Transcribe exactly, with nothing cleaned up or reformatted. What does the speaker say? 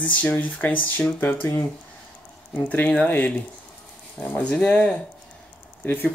Desistindo de ficar insistindo tanto em, em treinar ele. É, mas ele é... Ele ficou